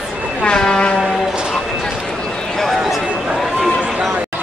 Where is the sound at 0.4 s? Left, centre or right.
Left.